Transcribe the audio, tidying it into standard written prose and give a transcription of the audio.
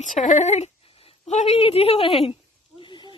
Turd. What are you doing?